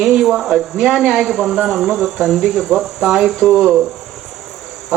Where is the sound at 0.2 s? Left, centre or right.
Centre.